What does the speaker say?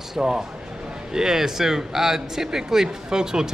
Stall? Yeah, so typically folks will